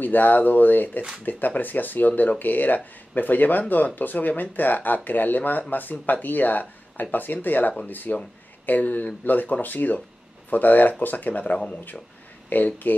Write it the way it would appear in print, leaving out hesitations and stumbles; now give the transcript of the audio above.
Cuidado, de esta apreciación de lo que era, me fue llevando entonces obviamente a crearle más simpatía al paciente y a la condición. Lo desconocido fue otra de las cosas que me atrajo mucho. El que